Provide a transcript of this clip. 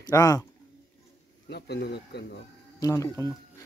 Na panu kan no. Na panu.